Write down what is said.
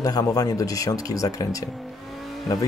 Hamowanie do dziesiątki w zakręcie. Na